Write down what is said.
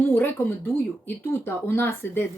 Тому рекомендую. І тут у нас іде.